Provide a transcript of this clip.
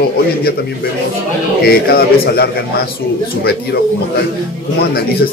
Hoy en día también vemos que cada vez alargan más su retiro como tal. ¿Cómo analizas?